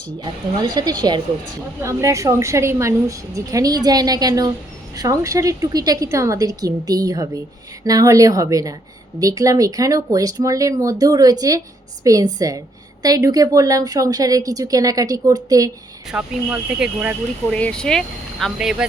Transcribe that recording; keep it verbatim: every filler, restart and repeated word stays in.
আর তোমাদের সাথে শেয়ার করছি। আমরা সংসারী মানুষ, যেখানেই যাই না কেন সংসারের টুকিটাকি তো আমাদের কিনতেই হবে, না হলে হবে না। দেখলাম এখানেও কোয়েস্ট মলের মধ্যেও রয়েছে স্পেন্সার, তাই ঢুকে পড়লাম সংসারের কিছু কেনাকাটি করতে। শপিং মল থেকে ঘোরাঘুরি করে এসে আমরা এবার।